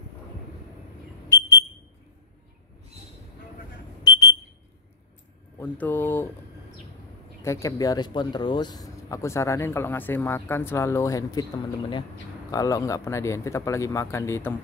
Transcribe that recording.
Untuk kekep biar respon terus, aku saranin kalau ngasih makan selalu hand feed teman-teman ya. Kalau nggak pernah di hand feed, apalagi makan di tempat.